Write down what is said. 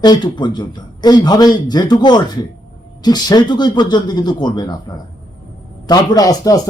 এইটুক পর্যন্ত। এইভাবেই যেটুকু ওঠে ঠিক সেইটুকুই পর্যন্ত কিন্তু করবেন আপনারা। তারপরে আস্তে আস্তে।